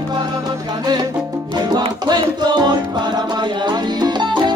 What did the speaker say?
Para Marcané, llego a Cueto, voy para Mayarí.